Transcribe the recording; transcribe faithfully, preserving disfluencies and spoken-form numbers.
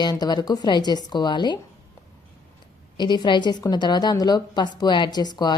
వరకు ఫ్రై చేసుకోవాలి. ఇది ఫ్రై చేసుకున్న తర్వాత అందులో పసుపు యాడ్ చేసుకోవాలి.